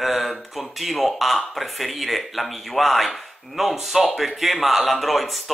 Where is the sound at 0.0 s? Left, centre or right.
Centre.